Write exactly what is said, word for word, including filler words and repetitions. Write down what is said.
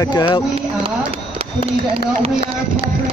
Girl. We are, believe it or not, we are a proper.